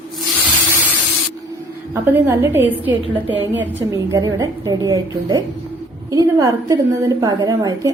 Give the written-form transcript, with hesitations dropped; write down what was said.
അപ്പോൾ ഇത് നല്ല ടേസ്റ്റി ആയിട്ടുള്ള തേങ്ങ അരച്ച മീൻകറി ഇവിടെ റെഡി ആയിട്ടുണ്ട്. ഇനി ഇത് വറുത്തിടുന്നതിന് പകരമായിട്ട്